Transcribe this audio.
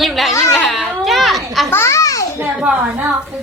ยิ้มแล้ว ยิ้มแล้ว จ้า แม่บ่เนาะ.